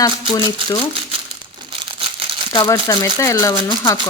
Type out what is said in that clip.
4 spoon ಇತ್ತು. Cover ಸಮೇತ ಎಲ್ಲವನ್ನು ಹಾಕೋಣ.